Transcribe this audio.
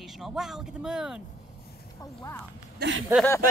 Wow, look at the moon. Oh, wow.